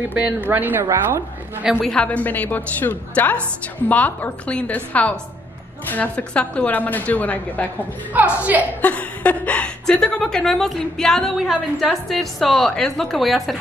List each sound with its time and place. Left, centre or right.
0.1 s speech: right
1.9 s a woman's voice: centre
2.2 s a woman's voice: left
8.1 s speech: centre
8.8 s a woman's voice: left; by 13.6 s centre